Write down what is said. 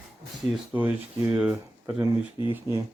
Всі стоечки, перемички їхні.